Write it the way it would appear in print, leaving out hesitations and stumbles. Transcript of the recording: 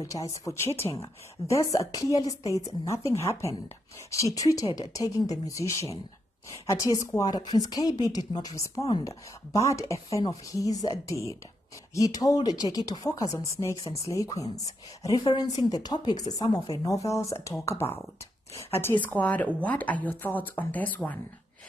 Apologize for cheating. This clearly states nothing happened, she tweeted, tagging the musician. At T-Squad, Prince Kaybee did not respond, but a fan of his did. He told Jackie to focus on snakes and slay queens, referencing the topics some of her novels talk about. At T-Squad, what are your thoughts on this one?